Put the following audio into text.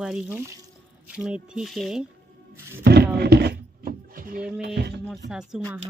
संगवारी हो मेथी के, और ये में मोर सासू माँ।